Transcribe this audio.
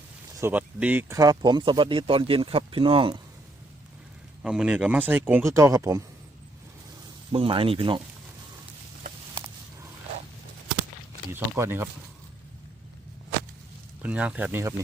สวัสดีครับผมสวัสดีตอนเย็นครับพี่น้อง เอามือนี้ก็มาใส่กรงคือเก่าครับผม เบื้องหมายนี่พี่น้อง ขี่สองก้อนนี้ครับ เพิ่นย่างแถบนี้ครับนี่